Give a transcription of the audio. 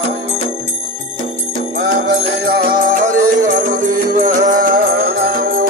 मैं बलिहारी गुरुदेव।